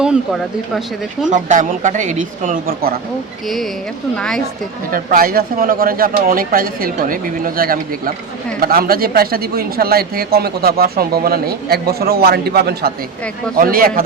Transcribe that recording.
Stone করা দুই পাশে দেখুন। সব ডায়মন্ড কাটের এডি স্টোনের উপর করা। ওকে, এত নাইস দেখুন। এটার প্রাইস আছে মনে করেন যে আপনার অনেক প্রাইসে সেল করে বিভিন্ন জায়গায় আমি দেখলাম, বাট আমরা যে প্রাইসটা দিব ইনশাল্লাহ এর থেকে কমে কোথাও পাওয়ার সম্ভাবনা নেই। এক বছরও ওয়ারেন্টি পাবেন সাথে। এক বছর। অনলি 1000।